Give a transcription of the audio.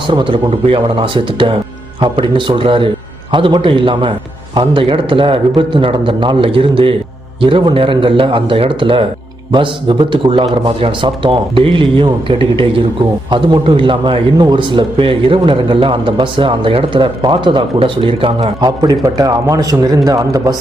ஆசிரமத்தில் கொண்டு போய் அவனை நான் சேர்த்துட்டேன் அப்படின்னு சொல்றாரு. அது மட்டும் இல்லாம அந்த இடத்துல விபத்து நடந்த நாள்ல இருந்து இரவு நேரங்கள்ல அந்த இடத்துல பஸ் விபத்துக்குள்ளாகிற மாதிரியான சத்தம் டெய்லியும் கேட்டுக்கிட்டே இருக்கும். அது மட்டும் இல்லாம இன்னும் ஒரு சில பேர் இரவு நேரங்கள்ல அந்த பஸ்ஸை அந்த இடத்துல பார்த்ததா கூட சொல்லியிருக்காங்க. அப்படிப்பட்ட அமானுஷம் நிறைந்த அந்த பஸ்.